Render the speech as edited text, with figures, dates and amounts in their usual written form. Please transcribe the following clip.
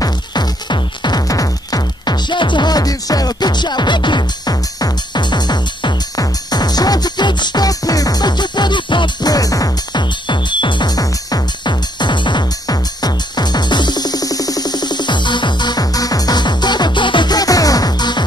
Shout to Heidi and Sarah, big shout, wicked. Time to get stomping, make your body pumping. Come on, come on, come on.